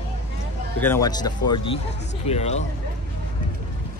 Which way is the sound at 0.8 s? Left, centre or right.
Centre.